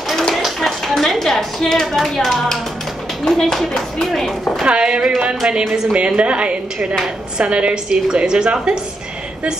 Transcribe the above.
And let's have Amanda share about your internship experience. Hi everyone, my name is Amanda. I interned at Senator Steve Glaser's office this